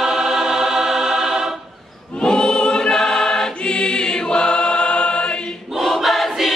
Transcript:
Muna kiwai. Mu